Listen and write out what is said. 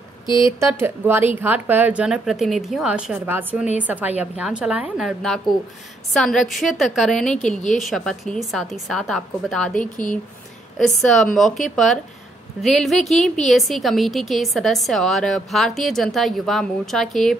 के तट ग्वारीघाट पर जनप्रतिनिधियों और शहरवासियों ने सफाई अभियान चलाया। नर्मदा को संरक्षित करने के लिए शपथ ली। साथ ही साथ आपको बता दें कि इस मौके पर रेलवे की पीएससी कमेटी के सदस्य और भारतीय जनता युवा मोर्चा के